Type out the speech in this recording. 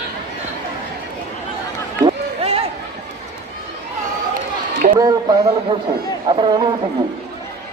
ফাইনালে গিয়েছে, আপনার অনুভূতি কি?